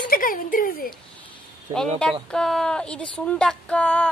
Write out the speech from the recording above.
வந்துருது. வெண்டைக்காய், இது சுண்டக்காய்.